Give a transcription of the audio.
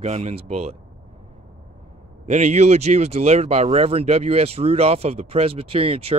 Gunman's bullet. Then a eulogy was delivered by Reverend W.S. Rudolph of the Presbyterian Church.